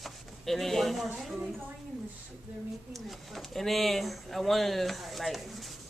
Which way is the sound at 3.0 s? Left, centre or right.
Centre.